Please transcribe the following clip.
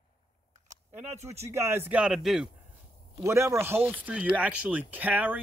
And that's what you guys got to do. Whatever holster you actually carry.